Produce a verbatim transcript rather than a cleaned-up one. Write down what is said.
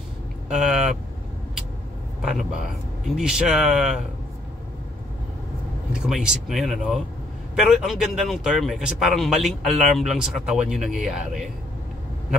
Uh, paano ba? Hindi siya, hindi ko maisip ngayon, ano? Pero ang ganda ng term eh, kasi parang maling alarm lang sa katawan yung nangyayari. Na.